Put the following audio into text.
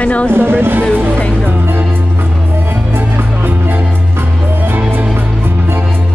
I know, Silver Smooth Tango.